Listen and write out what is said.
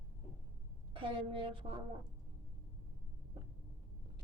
Kalemleri falan var.